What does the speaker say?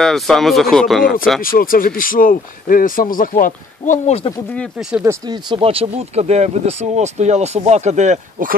Самозахоплено. Забору це пішов, це вже пішов самозахват. Вон можете подивитися, де стоїть собача будка, де ВДСО стояла собака, де охорона.